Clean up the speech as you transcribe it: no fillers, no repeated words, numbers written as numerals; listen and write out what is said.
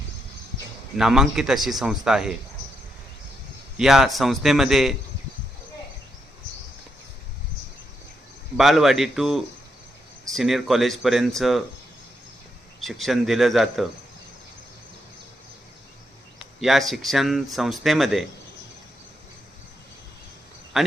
नामांकित अशी संस्था आहे. या संस्थेमध्ये बालवाडी टू सिनियर कॉलेजपर्यंतचं शिक्षण दिलं जातं. या शिक्षण संस्थेमध्ये.